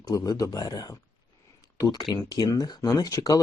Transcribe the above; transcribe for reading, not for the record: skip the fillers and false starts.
Пливли до берега. Тут, крім кінних, на них чекало.